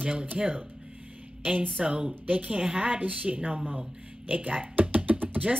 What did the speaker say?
Angelic help. And so they can't hide this shit no more. They got just.